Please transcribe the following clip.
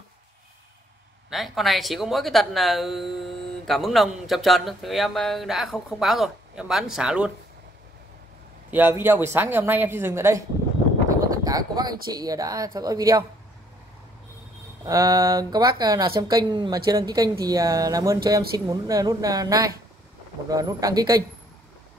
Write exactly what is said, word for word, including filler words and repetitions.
Đấy, con này chỉ có mỗi cái tật là cả mứng lồng chập chờn thì em đã không không báo rồi, em bán xả luôn. Thì video buổi sáng ngày hôm nay em xin dừng tại đây. Cảm ơn tất cả các bác anh chị đã theo dõi video. À, các bác nào xem kênh mà chưa đăng ký kênh thì làm ơn cho em xin muốn nút like, một nút đăng ký kênh.